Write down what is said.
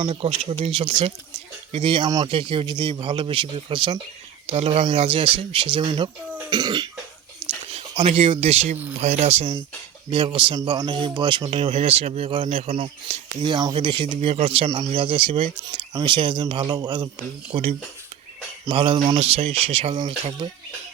অনেক কষ্ট করে দিন চলছে। যদি আমাকে কেউ যদি ভালোবেসে বিয়ে করছেন তাহলে ভাই আমি রাজি আছি, সে যেমন হোক। অনেকেই দেশি ভাইরা আছেন বিয়ে করছেন, বা অনেকেই বয়স মোটামুটি হয়ে গেছে বিয়ে করেন এখনও। যদি আমাকে দেখে যদি বিয়ে করছেন আমি রাজি আছি ভাই। আমি সে একজন ভালো, একজন গরিব ভালো মানুষ চাই, সে সাধারণত থাকবে।